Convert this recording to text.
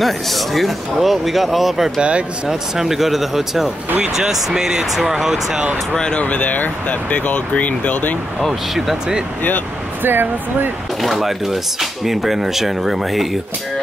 Nice, dude. Well, we got all of our bags. Now it's time to go to the hotel. We just made it to our hotel. It's right over there, that big old green building. Oh shoot, that's it? Yep. Damn, that's lit. Omar lied to us. Me and Brandon are sharing a room. I hate you.